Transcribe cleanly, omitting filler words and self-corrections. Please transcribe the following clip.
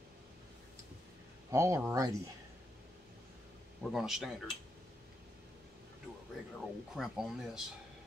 Alrighty, we're going to standard do a regular old crimp on this.